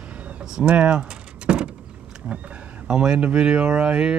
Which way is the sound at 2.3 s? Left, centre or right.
Right.